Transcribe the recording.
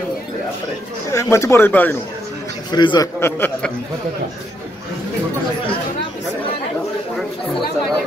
Manti borey baay no. Président.